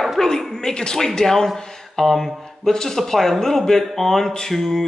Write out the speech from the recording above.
Really make its way down. Let's just apply a little bit onto